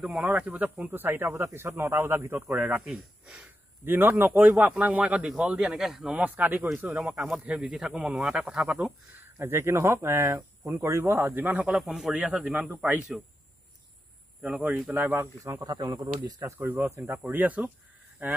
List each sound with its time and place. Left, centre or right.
0.2 s speech: right
2.5 s a man's voice: right; by 6.1 s centre
6.1 s a man's voice: right
7.0 s speech: centre
7.4 s speech: centre
8.6 s speech: right
11.7 s speech: centre
14.4 s a man's voice: right
15.6 s speech: right
16.0 s speech: right
16.5 s a man's voice: right
16.8 s speech: right
17.3 s a man's voice: right